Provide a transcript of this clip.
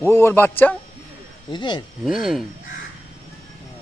ও ওর বাচ্চা। এদের। হুম।